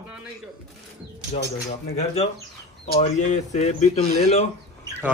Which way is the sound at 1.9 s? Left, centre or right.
Left.